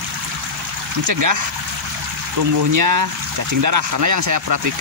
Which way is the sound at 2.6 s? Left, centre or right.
Right.